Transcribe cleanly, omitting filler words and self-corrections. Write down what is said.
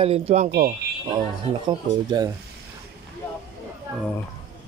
Lintuan ko. Oh, nako po dyan. Oh.